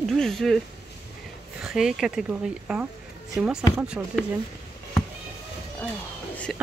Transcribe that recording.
12 œufs frais catégorie A, c'est moins 50 sur le deuxième. Alors, c'est